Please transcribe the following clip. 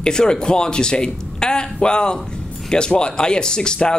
If you're a quant, you say, well, guess what? I have 6,000.